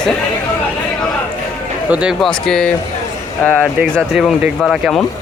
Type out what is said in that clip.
তো দেখবো আজকে ডেক যাত্রী এবং ডেক ভাড়া কেমন।